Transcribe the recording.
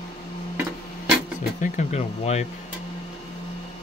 So I think I'm going to wipe.